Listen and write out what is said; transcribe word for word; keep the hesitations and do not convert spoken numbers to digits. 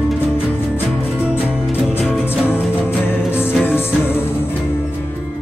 But every time I miss you so.